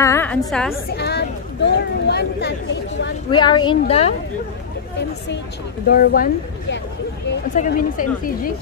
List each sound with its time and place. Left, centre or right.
0.0 s a woman's voice: centre
0.9 s speech: left
3.3 s speech: centre
5.9 s speech: left